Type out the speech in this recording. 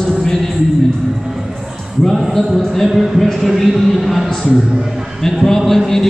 Of men and women. Grant that whatever question needing an answer and problem needing